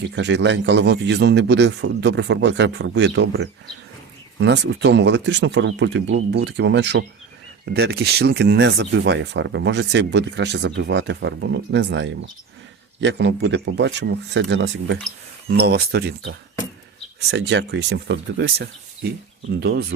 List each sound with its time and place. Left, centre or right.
0.2 s speech: right
17.2 s speech: right